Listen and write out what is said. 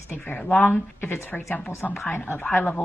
Take very long. If it's, for example, some kind of high-level